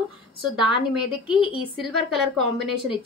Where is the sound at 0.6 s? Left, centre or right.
Centre.